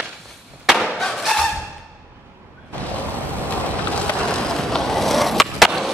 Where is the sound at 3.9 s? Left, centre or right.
Centre.